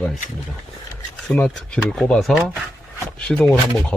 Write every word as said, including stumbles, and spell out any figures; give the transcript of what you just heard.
있습니다. 스마트 키를 꼽아서 시동을 한번 걸어.